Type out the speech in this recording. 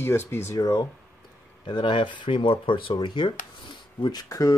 USB 0, and then I have three more ports over here, which could